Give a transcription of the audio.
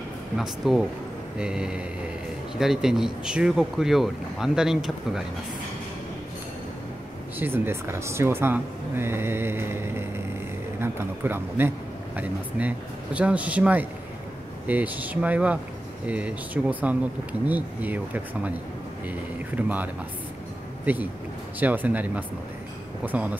いますと、左手に中国料理のマンダリンキャップがあります。シーズンですから七五三、なんかのプランもねありますね。こちらの獅子舞、獅子舞は、七五三の時に、お客様に、振る舞われます。ぜひ幸せになりますので、お子様の。